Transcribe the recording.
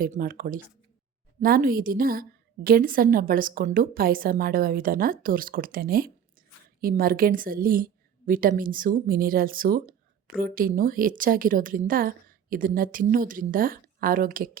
ಮಾಡ್ಕೊಳ್ಳಿ. ನಾನು ಈ ದಿನ ಗೆಣಸನ್ನು ಬಳಸ್ಕೊಂಡು ಪಾಯಸ ಮಾಡುವ ವಿಧಾನ ತೋರಿಸ್ಕೊಡ್ತೇನೆ. ಈ ಮರಗೆಣಸಲ್ಲಿ ವಿಟಮಿನ್ಸು, ಮಿನರಲ್ಸು, ಪ್ರೋಟೀನು ಹೆಚ್ಚಾಗಿರೋದ್ರಿಂದ ಇದನ್ನು ತಿನ್ನೋದ್ರಿಂದ ಆರೋಗ್ಯಕ್ಕೆ.